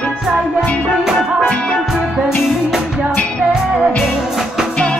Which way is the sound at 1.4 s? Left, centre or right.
Left.